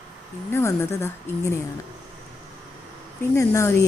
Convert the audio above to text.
പിന്നെ വന്നത് ദാ ഇങ്ങനെയാണ്. പിന്നെ എന്നാൽ ഒരു